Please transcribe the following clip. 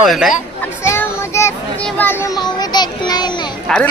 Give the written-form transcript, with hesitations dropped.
बोलताय? अब से मुझे स्त्री वाली मूवी देखना ही नहीं। अरे.